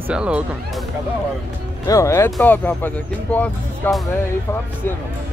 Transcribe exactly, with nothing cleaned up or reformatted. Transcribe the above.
Você é louco, mano. Vai ficar da hora. Meu, é top, rapaziada. Quem gosta desses carros velhos aí, fala pra você, meu.